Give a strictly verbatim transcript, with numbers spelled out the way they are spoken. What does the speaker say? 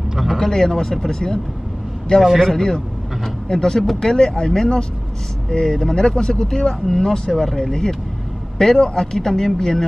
Ajá. Bukele ya no va a ser presidente, ya va a haber salido. Ajá. Entonces Bukele, al menos eh, de manera consecutiva, no se va a reelegir. Pero aquí también viene